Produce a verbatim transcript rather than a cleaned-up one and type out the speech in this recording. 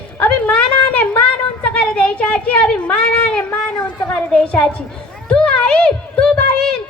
अभिमानाने मान उंच कर देशाची, अभिमानाने मान उंच कर देशाची. तू आई, तू बहीण.